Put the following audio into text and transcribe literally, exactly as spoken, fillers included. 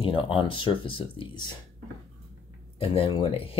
you know, on surface of these. And then when it